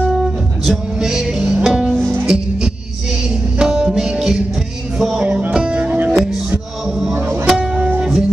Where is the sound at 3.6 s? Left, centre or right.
Centre.